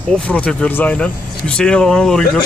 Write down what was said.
Offroad yapıyoruz aynen. Hüseyin Alaman'a doğru gidiyoruz.